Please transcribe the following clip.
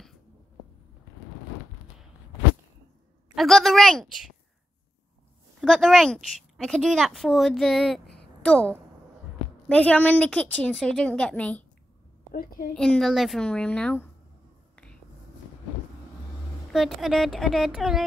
I got the wrench. I got the wrench. I can do that for the door. Basically, I'm in the kitchen, so don't get me. Okay. In the living room now. Good.